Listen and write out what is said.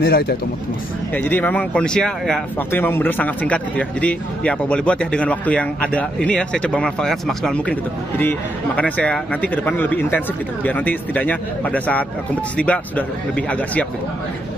狙いたいと思ってます。 Ya, jadi memang kondisinya ya waktunya memang benar sangat singkat gitu ya. Jadi ya apa boleh buat ya, dengan waktu yang ada ini ya saya coba manfaatkan semaksimal mungkin gitu. Jadi makanya saya nanti ke depannya lebih intensif gitu, biar nanti setidaknya pada saat kompetisi tiba sudah lebih agak siap gitu.